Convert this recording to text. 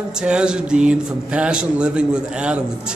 Tazadine from Passion Living with Adam.